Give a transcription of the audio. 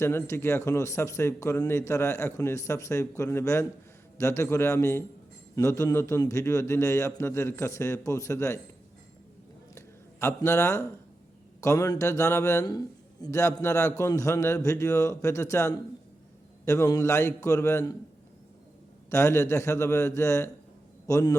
চ্যানেলটিকে এখনও সাবস্ক্রাইব করেননি তারা এখনই সাবস্ক্রাইব করে নেবেন, যাতে করে আমি নতুন নতুন ভিডিও দিলেই আপনাদের কাছে পৌঁছে যায়। আপনারা কমেন্টে জানাবেন যে আপনারা কোন ধরনের ভিডিও পেতে চান এবং লাইক করবেন, তাহলে দেখা যাবে যে অন্য।